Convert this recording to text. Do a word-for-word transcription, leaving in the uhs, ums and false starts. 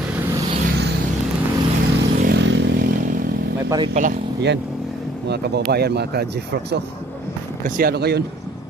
May parade pala. Yan, mga kababayan, mga ka-Jeffrox. Oh. Kasi ano ngayon?